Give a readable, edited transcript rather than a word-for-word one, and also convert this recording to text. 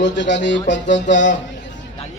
आलोचक आणि पंचांचा.